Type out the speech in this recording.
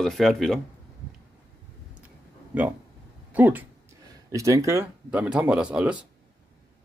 Er fährt wieder. Ja, gut. Ich denke, damit haben wir das alles.